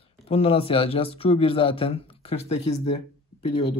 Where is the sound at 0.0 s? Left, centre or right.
Left.